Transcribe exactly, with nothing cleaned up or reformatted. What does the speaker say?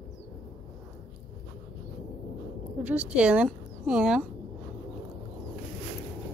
We're just chilling, you know.